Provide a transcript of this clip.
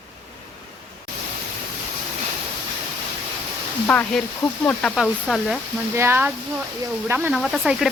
बाहेर खूप मोठा पाऊस चालू आहे, म्हणजे आज एवढा म्हणावा तसा इकडे.